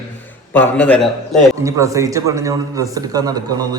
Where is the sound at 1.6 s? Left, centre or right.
Centre.